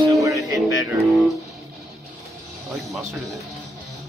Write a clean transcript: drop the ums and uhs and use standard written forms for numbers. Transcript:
It would have hit better. I like mustard in it.